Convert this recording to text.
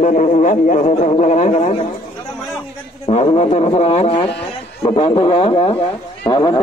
Tiga, sebelah kanan. Masih mengatur serangan. Depan saja.